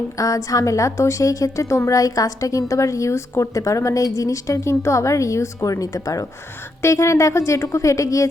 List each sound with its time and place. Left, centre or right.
0.2 s a woman's voice: left